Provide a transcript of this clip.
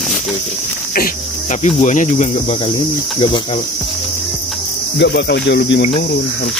Oke. Tapi buahnya juga nggak bakal ini, nggak bakal jauh lebih menurun. Harus.